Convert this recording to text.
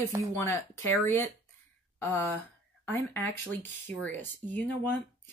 If you want to carry it, I'm actually curious. You know what?